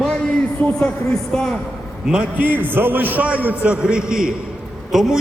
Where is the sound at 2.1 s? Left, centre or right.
Centre.